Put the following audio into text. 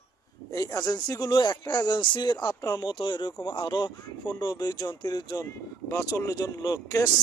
এই এজেন্সিগুলো, একটা এজেন্সির আপনার মতো এরকম আরও 15-20 জন, 30 জন বা 40 জন লোককে।